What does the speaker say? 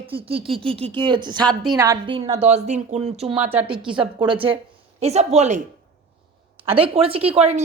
কী কী কী কী কী কী 7 দিন 8 দিন না 10 দিন কোন চুম্মা চাটি কী সব করেছে, এসব বলে। আদৌ করেছে কি করেনি।